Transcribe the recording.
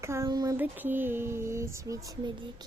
Kalmadı ki hiç bitmedi.